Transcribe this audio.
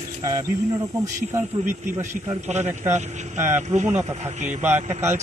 বিভিন্ন রকম শিকার প্রবৃত্তি বা শিকার করার একটা প্রবণতা থাকে বা একটা কালচার।